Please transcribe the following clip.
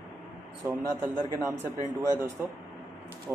सोमनाथ हल्दर के नाम से प्रिंट हुआ है दोस्तों।